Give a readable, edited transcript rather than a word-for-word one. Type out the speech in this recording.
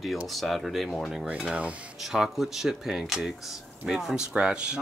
Deal Saturday morning right now. Chocolate chip pancakes made from scratch.